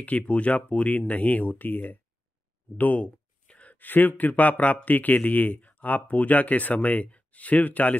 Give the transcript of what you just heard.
की पूजा पूरी नहीं होती है। 2. शिव कृपा प्राप्ति के लिए आप पूजा के समय शिव चालीसा।